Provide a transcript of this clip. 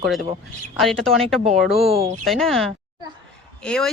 করে দেবো। আর এটা তো অনেকটা বড়, তাই না? এ ওই।